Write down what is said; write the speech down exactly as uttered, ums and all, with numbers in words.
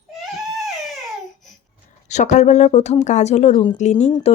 সকালবেলার প্রথম কাজ হলো রুম ক্লিনিং। তো।